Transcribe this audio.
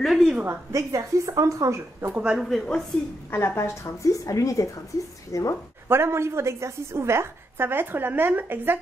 Le livre d'exercice entre en jeu. Donc on va l'ouvrir aussi à la page 36, à l'unité 36, excusez-moi. Voilà mon livre d'exercice ouvert. Ça va être la même, exactement.